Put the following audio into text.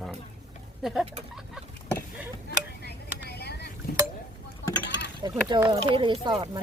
แต่คุณโจที่รีสอร์ทมัน